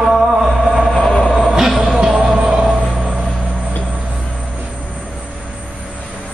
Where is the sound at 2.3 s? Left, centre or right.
Right.